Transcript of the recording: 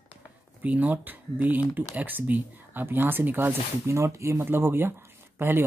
P naught B into X B, आप यहाँ से निकाल सकते हो। P not a मतलब हो गया पहले।